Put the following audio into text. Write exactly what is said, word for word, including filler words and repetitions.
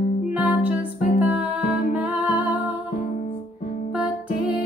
Not just with our mouths, but deep.